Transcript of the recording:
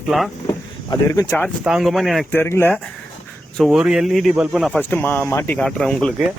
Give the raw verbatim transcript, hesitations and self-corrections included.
அது வரைக்கும் சார்ஜ் தாங்குமான்னு எனக்கு தெரியல. ஸோ ஒரு எல்இடி பல்பு நான் ஃபஸ்ட்டு மா மாட்டி காட்டுறேன் உங்களுக்கு.